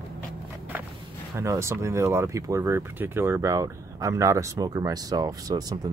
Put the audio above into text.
I know it's something that a lot of people are very particular about. I'm not a smoker myself, so it's something